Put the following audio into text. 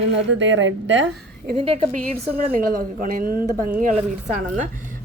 വരുന്നത് ദേ റെഡ്. ഇതിന്റെയൊക്കെ ബീഡ്സും കൂടെ നിങ്ങൾ നോക്കിക്കോണം, എന്ത് ഭംഗിയുള്ള ബീഡ്സാണെന്ന്.